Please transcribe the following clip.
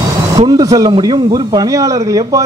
கொண்டு செல்ல முடியும், ஒரு பணியாளர்கள் எவ்வாறு.